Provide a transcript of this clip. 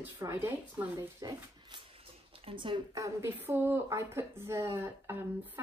It's Friday, it's Monday today. And so before I put the